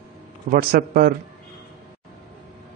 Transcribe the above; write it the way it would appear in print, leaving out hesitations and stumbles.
WhatsApp पर।